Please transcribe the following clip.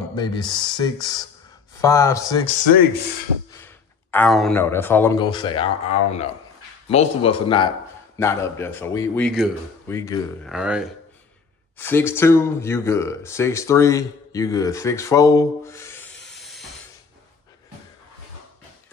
Maybe 6'5", 6'6". I don't know. That's all I'm gonna say. I don't know. Most of us are not up there, so we good. We good. All right. 6'2", you good. 6'3", you good. 6'4".